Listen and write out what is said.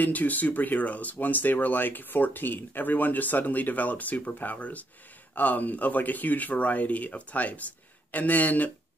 Into superheroes once they were like 14. Everyone just suddenly developed superpowers of like a huge variety of types. And then